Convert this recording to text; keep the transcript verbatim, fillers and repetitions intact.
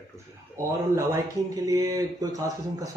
और उन लवाहिकीन के लिए कोई ख़ास किस्म का।